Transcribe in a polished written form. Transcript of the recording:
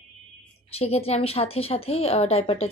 সেক্ষেত্রে আমি সাথে সাথেই ডাইপারটা